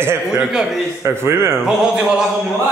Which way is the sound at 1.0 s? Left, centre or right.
Right.